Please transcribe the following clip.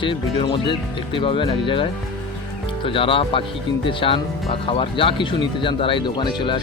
ভিডিওর মধ্যে দেখতে পাবেন এক জায়গায়। তো যারা পাখি কিনতে চান বা খাবার যা কিছু নিতে চান তারা এই দোকানে চলে।